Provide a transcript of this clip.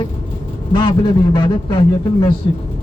Nafile bir ibadet, tahiyyetül mescid.